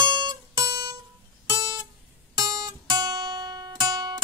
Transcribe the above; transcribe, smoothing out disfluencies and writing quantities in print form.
(no speech)